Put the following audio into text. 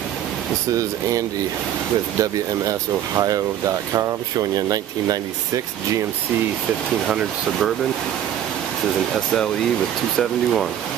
This is Andy with WMSOhio.com showing you a 1996 GMC 1500 Suburban. This is an SLE with 271.